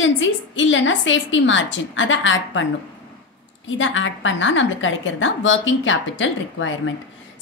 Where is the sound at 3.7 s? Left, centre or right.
Left.